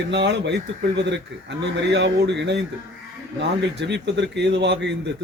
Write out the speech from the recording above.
என்னாலும் வைத்துக் கொள்வதற்கு அன்னை மரியாவோடு இணைந்து நாங்கள் ஜெபிப்பதற்கு ஏதுவாக இந்த